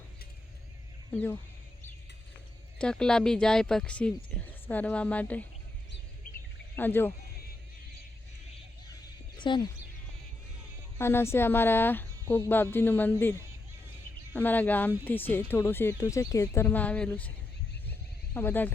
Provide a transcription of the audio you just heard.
જો ચકલા બી જાય પક્ષી સરવા માટે. આ જો છે ને, આના છે અમારા કોક બાપજીનું મંદિર. અમારા ગામથી છે, થોડું શેઠું છે, ખેતરમાં આવેલું છે. આ બધા.